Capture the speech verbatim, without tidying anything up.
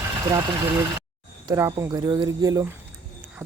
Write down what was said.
तर आपण घरी तर आपण घरी वगैरे गेलो.